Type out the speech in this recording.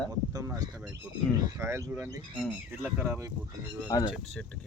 మొత్తం నష్టం అయిపోతుంది. కాయలు చూడండి ఎట్లా ఖరాబ్ అయిపోతుంది చూడండి, చెట్టు చెట్టుకి.